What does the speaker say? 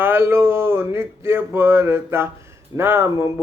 ચાલો નિત્ય ફરતા નામ.